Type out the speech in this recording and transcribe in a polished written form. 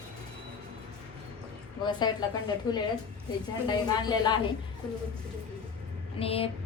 बघा, साईडला कंड्या ठेवलेल्या आहेत. हे झेंडा एक आणलेला आहे आणि.